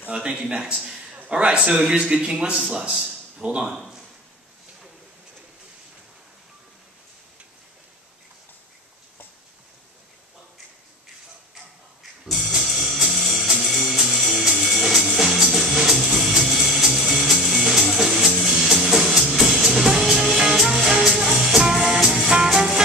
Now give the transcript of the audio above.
Thank you, Max. All right, so here's Good King Wenceslas. Hold on.